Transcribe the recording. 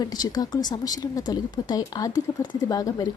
వంటి చికాకులు, సమస్యలున్న తొలగిపోతాయి. ఆర్థిక పరిస్థితి బాగా మెరుగు.